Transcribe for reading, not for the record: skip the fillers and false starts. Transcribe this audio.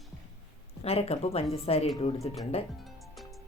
അര കപ്പ് പഞ്ചസാര ഇട്ട് കൊടുത്തിട്ടുണ്ട്.